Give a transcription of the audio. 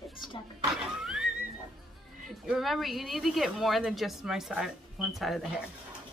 It's stuck. Remember, you need to get more than just my side, one side of the hair.